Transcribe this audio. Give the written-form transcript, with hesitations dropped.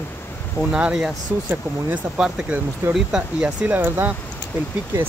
Un área sucia como en esta parte que les mostré ahorita, y así la verdad el pique.